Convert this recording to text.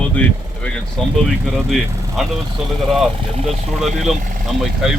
இவைகள் சம்பவிக்கிறது. ஆண்டவர் சொல்லுகிறார், எந்த சூழலிலும் நம்மை கை.